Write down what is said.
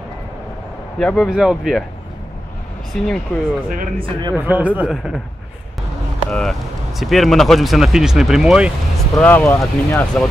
Я бы взял две. Синенькую. Заверните меня, пожалуйста. Теперь мы находимся на финишной прямой. Справа от меня за вот